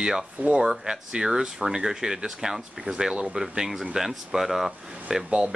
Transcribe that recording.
Floor at Sears for negotiated discounts because they had a little bit of dings and dents, but they have ball